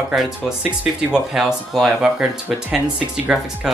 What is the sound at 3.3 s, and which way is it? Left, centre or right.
Speech, centre.